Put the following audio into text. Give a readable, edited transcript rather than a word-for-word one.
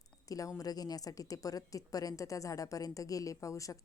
तिला उमरं घेण्यासाठी ते परत तिथपर्यंत त्या झाडापर्यंत गेले. पाहू शकता.